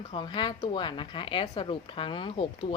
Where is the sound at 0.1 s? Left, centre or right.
Centre.